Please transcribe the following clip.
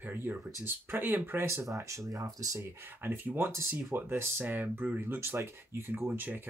per year, which is pretty impressive actually, I have to say. And if you want to see what this brewery looks like, you can go and check